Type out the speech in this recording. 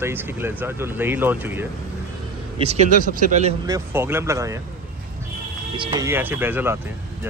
23 की ग्लेंजा जो नई लॉन्च हुई है, इसके अंदर सबसे पहले हमने फॉग लैम्प लगाए हैं। इसमें ये ऐसे बेजल आते हैं।